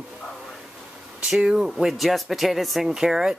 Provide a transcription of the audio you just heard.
2 with just potatoes and carrots.